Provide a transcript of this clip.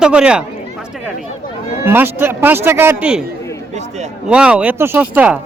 কত করিয়া? 5 টাকা আটি। ওয়াও, এত সস্তা।